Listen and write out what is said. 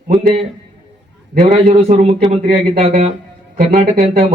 ಮುಂದೆ ದೇವರಾಜ ಅರಸು ಅವರು ಮುಖ್ಯಮಂತ್ರಿಯಾಗಿದ್ದಾಗ ಕರ್ನಾಟಕ ಅಂತ.